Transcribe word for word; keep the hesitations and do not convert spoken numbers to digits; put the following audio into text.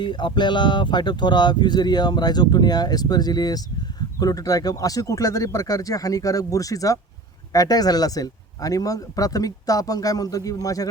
आपल्याला फायटोथोरा, Fusarium, Rhizoctonia, एस्परजिलिस, क्लोटोट्रायकम असे कुठल्या तरी प्रकारचे हानिकारक बुरशीचा अटॅक झालेला असेल आणि मग प्राथमिकता आपण काय म्हणतो की माझ्याकडे.